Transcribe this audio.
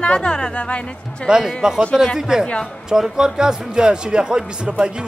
نداره در بین. بله، به خاطر از اینکه چاریکار که از اونجا شیریخ های 20 روپگی.